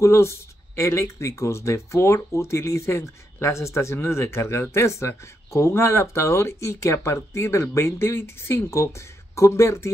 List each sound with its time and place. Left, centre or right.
0.0 s speech: left